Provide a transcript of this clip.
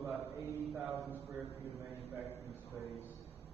About 80,000 square feet of manufacturing space.